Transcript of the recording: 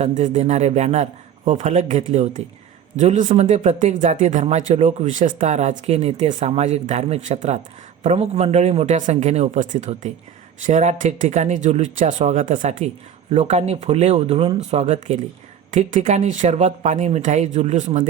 संदेश देणारे बॅनर व फलक घेतले होते. जुलूसमध्ये प्रत्येक जाती धर्माचे लोक, विशेषतः राजकीय नेते, सामाजिक धार्मिक क्षेत्रात प्रमुख मंडळी मोठ्या संख्येने उपस्थित होते. शहरात ठिकठिकाणी जुलूसच्या स्वागतासाठी लोकांनी फुले उधळून स्वागत केले. ठिकठिकाणी सरबत, पाणी, मिठाई जुलूसमध्ये.